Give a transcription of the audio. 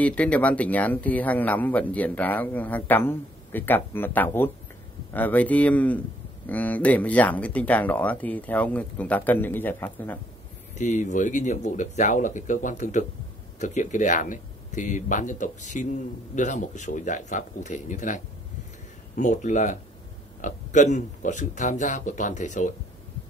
Trên địa bàn tỉnh Nghệ An thì hàng năm vẫn diễn ra hàng trăm cái cặp mà tảo hôn. Vậy thì để mà giảm cái tình trạng đó thì theo ông chúng ta cần những cái giải pháp thế nào? Thì với cái nhiệm vụ được giao là cái cơ quan thường trực thực hiện cái đề án ấy, thì ban dân tộc xin đưa ra một cái số giải pháp cụ thể như thế này. Một là cần có sự tham gia của toàn thể xã hội.